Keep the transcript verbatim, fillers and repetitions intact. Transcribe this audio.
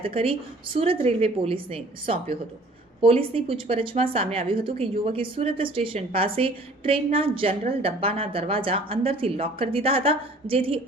કરી સુરત રેલવે પોલીસને સોંપ્યો હતો. પોલીસની પૂછપરછમાં સામે આવ્યું હતું કે યુવકે સુરત સ્ટેશન પાસે ટ્રેનના જનરલ ડબ્બાના દરવાજા અંદરથી લોક કરી દીધા હતા, જેથી